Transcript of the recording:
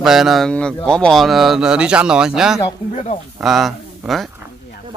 Về là có bò đi chăn rồi nhá. Không biết đâu. À, đấy.